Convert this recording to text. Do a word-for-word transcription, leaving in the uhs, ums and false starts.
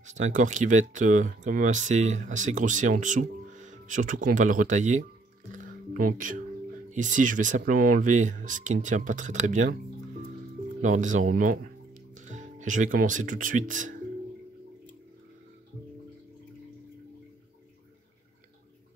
C'est un corps qui va être quand même assez, assez grossier en dessous, surtout qu'on va le retailler. Donc ici, je vais simplement enlever ce qui ne tient pas très très bien lors des enroulements. Et je vais commencer tout de suite.